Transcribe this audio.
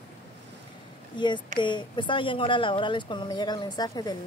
Y pues estaba ya en horas laborales cuando me llega el mensaje del